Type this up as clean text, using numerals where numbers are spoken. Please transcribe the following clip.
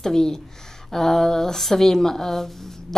Svým.